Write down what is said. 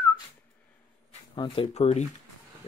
Aren't they pretty?